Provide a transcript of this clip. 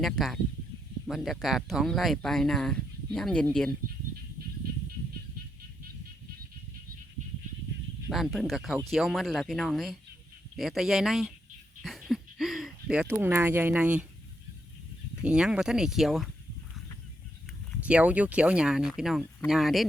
ยากาศ บรรยากาศท้องไร่ปลายนายามเย็นๆ บ้านเพิ่นกับเขาเขียวหมดละพี่น้องเอ้ย เหลือแต่ใยใน เหลือทุ่งนายายใน ที่ยังบ่ทันได้เขียว เขียวอยู่เขียวหญ้านี่พี่น้องหญ้าเด้